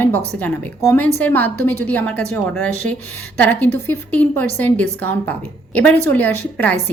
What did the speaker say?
বক্সে জানাবে। কমেন্টসের মাধ্যমে যদি আমার কাছে অর্ডার আসে, তারা কিন্তু 15% ডিসকাউন্ট পাবে। এবারে চলে আসি প্রাইসিং।